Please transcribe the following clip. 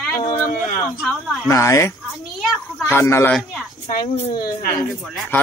ดูละมุดของเขาหน่อย ไหน อันนี้ พันธุ์อะไร ซ้ายมือค่ะ พัน